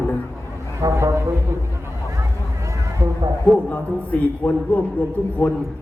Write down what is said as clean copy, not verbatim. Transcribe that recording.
นะ พวกเราทั้งสี่คนรวบรวมทุกคน